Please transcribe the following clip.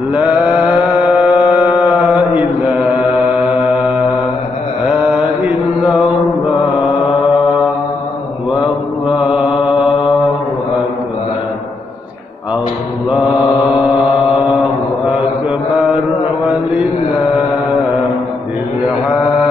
La ilaha illallah wallahu akbar. Allahu akbar walillahil.